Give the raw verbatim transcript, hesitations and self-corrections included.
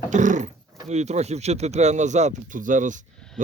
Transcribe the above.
Тррр. Ну і трохи вчити треба назад. Тут зараз.